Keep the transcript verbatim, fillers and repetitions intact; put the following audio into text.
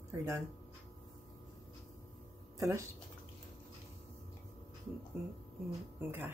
Are you done? Finished? Mm-mm-mm. Okay.